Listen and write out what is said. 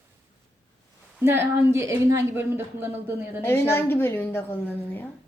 Hangi evin hangi bölümünde kullanıldığını ya da ne işe Evin hangi bölümünde kullanılıyor?